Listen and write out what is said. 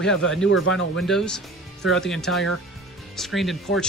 We have newer vinyl windows throughout the entire screened-in porch.